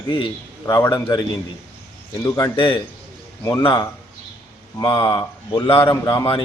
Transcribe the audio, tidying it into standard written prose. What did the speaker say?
రావడం జరిగింది. ఎందుకంటే మొన్న మా బొల్లారం గ్రామానికి.